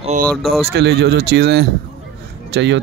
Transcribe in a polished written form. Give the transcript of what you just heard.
और डॉग्स के लिए जो जो चीज़ें चाहिए।